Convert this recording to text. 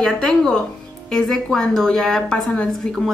Ya tengo es de cuando ya pasan así como